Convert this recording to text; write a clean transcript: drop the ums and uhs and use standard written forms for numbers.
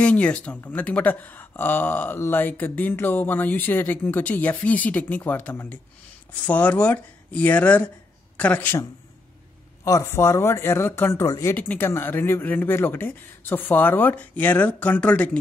చేస్తూ ఉంటాం. Nothing but like దీంట్లో మనం యూస్ చేసే టెక్నిక్ వచ్చి ఎఫ్ఈసి technique వాడతామండి. Forward error correction or forward error control, A technique అన్న రెండు పేర్లు ఒకటే. So forward error control technique.